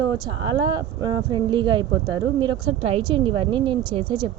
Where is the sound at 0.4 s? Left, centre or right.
Centre.